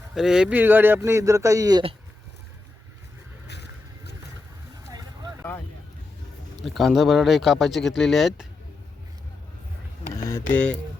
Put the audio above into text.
अरे, ये भी गाडी अपनी इधर का ही है. कांदा बटाटे कापायचे घेतलेले आहेत. ते.